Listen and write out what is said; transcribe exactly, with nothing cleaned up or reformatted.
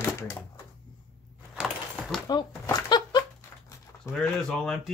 Cream. Oh. So there it is, all empty.